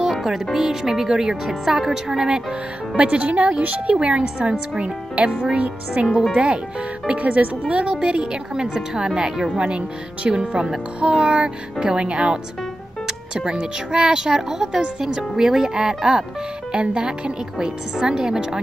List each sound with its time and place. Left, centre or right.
0.1 s speech: centre
3.0 s speech: right
6.0 s speech: right
13.5 s speech: right
14.8 s speech: right
16.7 s speech: right